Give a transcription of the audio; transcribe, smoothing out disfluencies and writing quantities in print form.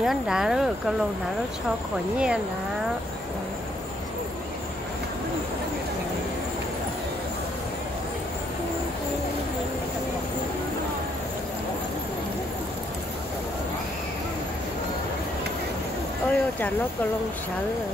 Nyob nrad, kaus loos hnav lub tsho khuam nyiaj nrad. Ua cas no kaus loos sawv.